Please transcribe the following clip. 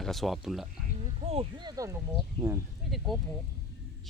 กระสอบพุ่นละ พูดมีแต่ต้นบกบก แม่น มีแต่กกบก